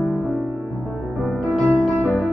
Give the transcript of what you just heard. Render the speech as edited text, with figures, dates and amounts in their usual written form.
(no speech)